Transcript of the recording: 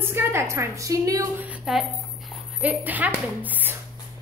Scared that time. She knew that it happens.